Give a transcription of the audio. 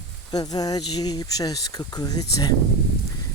Prowadzi przez kukurydzę.